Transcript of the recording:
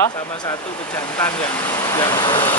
Sama satu pejantan yang.